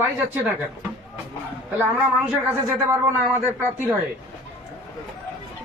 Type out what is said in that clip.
বাড়ি যাচ্ছে না কেন? তাহলে আমরা মানুষের কাছে যেতে পারবো না আমাদের প্রার্থীর হয়ে।